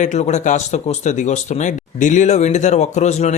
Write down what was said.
రేట్లు కూడా కాస్త కూస్త దిగొస్తున్నాయి. ఢిల్లీలో వెండి ధర ఒక్క రోజులోనే